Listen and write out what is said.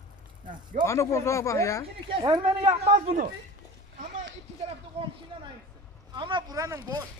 Yok Anı bozuğa bak ya. Ermeni yapmaz bunu. Ama iki tarafta komşuyla aynısı. Ama buranın boş.